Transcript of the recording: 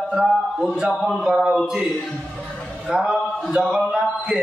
উদযাপন করা উচিত, কারণ জগন্নাথকে।